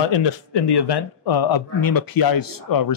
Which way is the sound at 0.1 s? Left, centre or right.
Left.